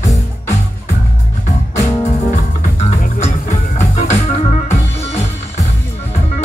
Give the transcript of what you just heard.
(no speech)